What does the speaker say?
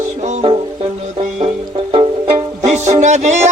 সমুখ নদী। দিস না রে।